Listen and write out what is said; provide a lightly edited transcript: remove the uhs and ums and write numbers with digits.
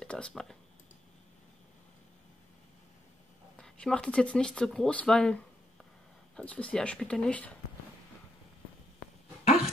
Das mal. Ich mache das jetzt nicht so groß, weil sonst wisst ihr ja später nicht.